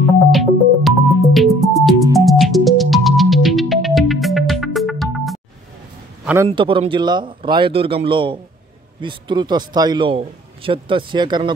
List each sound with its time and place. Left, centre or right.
0.3 s music: centre
6.2 s a man's voice: centre
6.5 s a man's voice: right